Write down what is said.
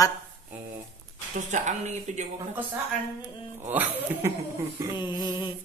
Oh. Terus caang nih itu jawaban. Kosaan. Oh.